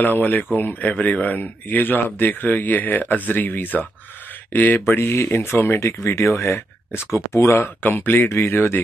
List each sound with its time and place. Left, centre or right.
0.0 s speech: left
7.9 s speech: left